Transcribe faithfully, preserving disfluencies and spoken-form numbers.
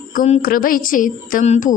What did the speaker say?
கிருபை சித்தம்.